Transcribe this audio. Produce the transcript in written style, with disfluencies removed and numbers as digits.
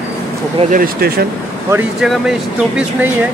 Kokrajhar station. और इस जगह में स्टॉपेज नहीं है।